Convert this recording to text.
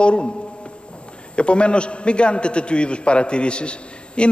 Μπορούν. Επομένως, μην κάνετε τέτοιου είδους παρατηρήσεις.